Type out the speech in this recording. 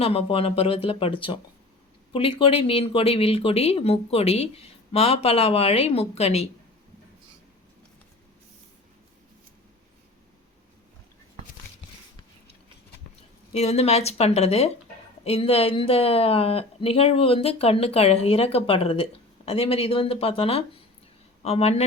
நம்ம போன பருவத்தில் படித்தோம். புலிக்கொடி, மீன்கொடி, வில்கொடி, முக்கொடி, மா பலா வாழை, முக்கனி. இது வந்து மேட்ச் பண்ணுறது. இந்த இந்த நிகழ்வு வந்து கண்ணுக்கு அழகு, இறக்கப்படுறது. அதே மாதிரி இது வந்து பார்த்தோன்னா மண்ண.